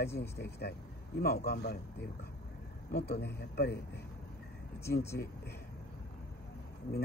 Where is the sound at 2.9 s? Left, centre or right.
Left.